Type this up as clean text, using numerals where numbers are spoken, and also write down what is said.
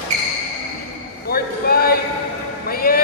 Court 5, Maye.